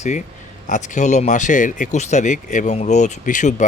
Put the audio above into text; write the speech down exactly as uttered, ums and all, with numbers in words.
আজকে হলো মাসের একুশ তারিখ এবং রোজ বৃহস্পতিবার।